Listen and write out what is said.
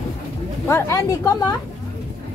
Wat, Andy, kom maar.